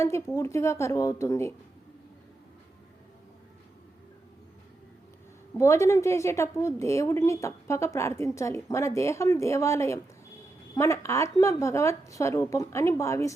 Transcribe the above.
పూర్తిగా కరువవుతుంది. భోజనం చేసేటప్పుడు దేవుడిని తప్పక ప్రార్థించాలి. మన దేహం దేవాలయం, మన ఆత్మ భగవత్ స్వరూపం అని.